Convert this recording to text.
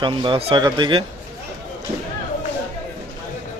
সন্ধ্যা 6টার দিকে।